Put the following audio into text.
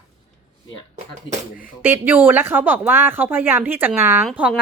เนี่ยถ้าติดอยู่มันก็ ติดอยู่แล้วเขาบอกว่าเขาพยายามที่จะง้างพอ